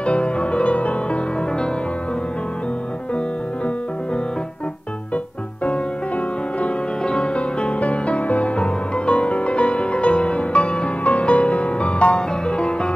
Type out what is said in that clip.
(no speech)